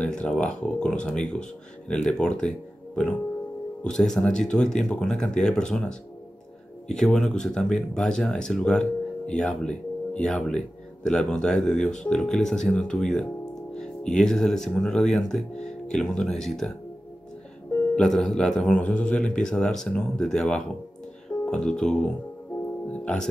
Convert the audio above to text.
En el trabajo, con los amigos, en el deporte. Bueno, ustedes están allí todo el tiempo con una cantidad de personas. Y qué bueno que usted también vaya a ese lugar y hable, y hable de las bondades de Dios, de lo que Él está haciendo en tu vida. Y ese es el testimonio radiante que el mundo necesita. La transformación social empieza a darse, ¿no?, desde abajo. Cuando tú haces